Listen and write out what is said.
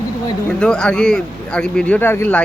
কিন্তু আর কি ভিডিওটা আর কি।